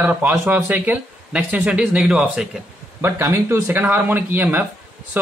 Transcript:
Positive half cycle, next instant is negative half cycle. But coming to second harmonic EMF, so